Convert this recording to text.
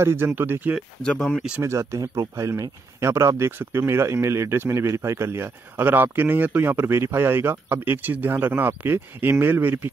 Reason तो देखिए, जब हम इसमें जाते हैं प्रोफाइल में, यहाँ पर आप देख सकते हो मेरा ईमेल एड्रेस मैंने वेरीफाई कर लिया है। अगर आपके नहीं है तो यहाँ पर वेरीफाई आएगा। अब एक चीज़ ध्यान रखना, आपके ईमेल वेरीफिकेशन।